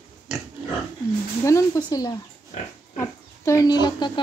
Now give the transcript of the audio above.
Ganun po sila. After nila.